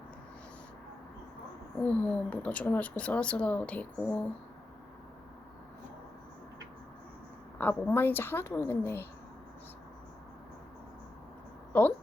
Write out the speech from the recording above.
뭐 나중에 나중에 써라 돼 있고. 아, 뭔 말인지 하나도 모르겠네. 런?